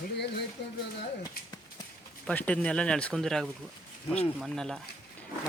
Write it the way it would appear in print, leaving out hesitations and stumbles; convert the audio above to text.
First ಇದನ್ನೆಲ್ಲ ನೆನೆಸ್ಕೊಂಡ್ರೆ ಆಗ್ಬೇಕು first ಮಣ್ಣೆಲ್ಲ.